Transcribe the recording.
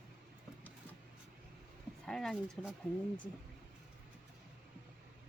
산란이 들어갔는지.